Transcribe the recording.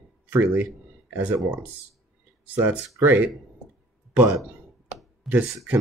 freely as it wants. So that's great, but this can